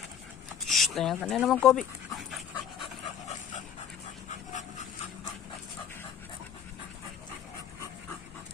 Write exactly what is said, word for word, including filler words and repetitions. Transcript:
Shh, ayan ka na naman, Kobe.